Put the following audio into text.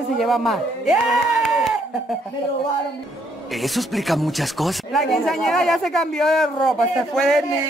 Se lleva más. ¡Yeah! Me robaron. Eso explica muchas cosas. La quinceañera ya se cambió de ropa, se fue de negro.